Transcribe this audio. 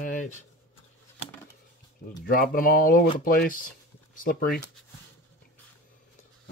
Right. Just dropping them all over the place. Slippery.